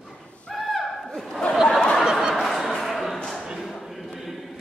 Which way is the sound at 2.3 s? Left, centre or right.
Centre.